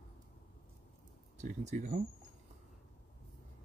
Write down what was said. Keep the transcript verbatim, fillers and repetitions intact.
So you can see the hole.